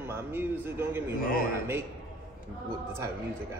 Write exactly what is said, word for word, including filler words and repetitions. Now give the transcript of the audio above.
My music, don't get me wrong, I Yeah. make the type of music I